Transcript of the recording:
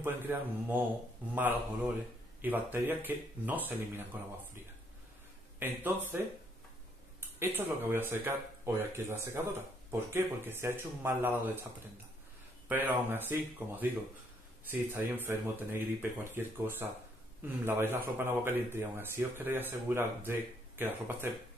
Pueden crear moho, malos olores y bacterias que no se eliminan con agua fría. Entonces, esto es lo que voy a secar hoy aquí en la secadora. ¿Por qué? Porque se ha hecho un mal lavado de esta prenda. Pero aún así, como os digo, si estáis enfermos, tenéis gripe, cualquier cosa, laváis la ropa en agua caliente y aún así os queréis asegurar de que la ropa esté